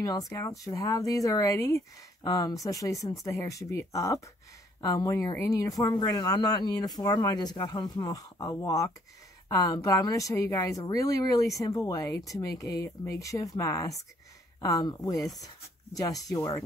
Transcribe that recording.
Female scouts should have these already, especially since the hair should be up when you're in uniform. Granted, I'm not in uniform. I just got home from a walk. But I'm going to show you guys a really, really simple way to make a makeshift mask with just your